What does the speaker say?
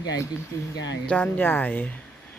ใหญ่จริงๆใหญ่ จานใหญ่